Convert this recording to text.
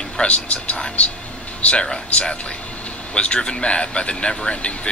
Presence at times. Sarah, sadly, was driven mad by the never-ending